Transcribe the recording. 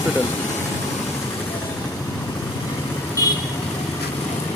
Hospital.